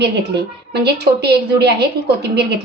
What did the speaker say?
घेतली, म्हणजे छोटी एक जुडी आहे ती कोथिंबीर घेतली.